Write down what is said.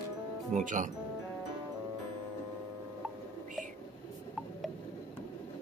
のちゃん。